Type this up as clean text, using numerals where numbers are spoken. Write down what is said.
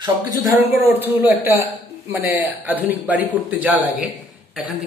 সবকিছু ধারণ করার অর্থ হলো একটা মানে আধুনিক বাড়ি করতে যা লাগে এখান থেকে।